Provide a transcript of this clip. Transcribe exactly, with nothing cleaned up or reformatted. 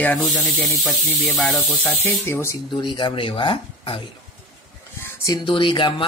અનુજ અને તેની પત્ની, બે બાળકો સાથે તેઓ સિંદુરી ગામ રહેવા આવેલો. સિંદુરી ગામમાં.